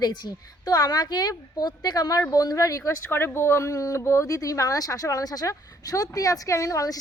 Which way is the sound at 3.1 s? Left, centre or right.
Left.